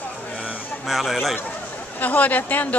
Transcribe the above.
med alla elever. Jag hörde att ni ändå